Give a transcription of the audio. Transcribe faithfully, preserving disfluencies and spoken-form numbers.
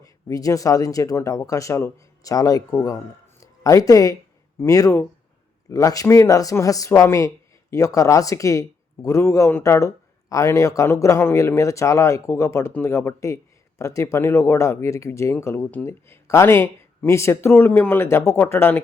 విజయం సాధించేటువంటి అవకాశాలు చాలా ఎక్కువగా ఉన్నాయి. అయితే మీరు లక్ష్మీ నరసింహస్వామి ఈ యొక్క రాశికి గురువుగా ఉంటాడు. ఆయన యొక్క అనుగ్రహం వీళ్ళ మీద చాలా ఎక్కువగా పడుతుంది కాబట్టి ప్రతి పనిలో కూడా వీరికి జయం కలుగుతుంది. కానీ మీ శత్రువులు మిమ్మల్ని దెబ్బ కొట్టడానికి.